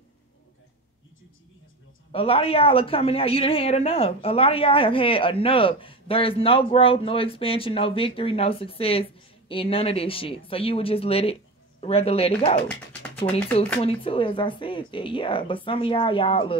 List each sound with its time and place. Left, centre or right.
2.1 s a woman's voice: left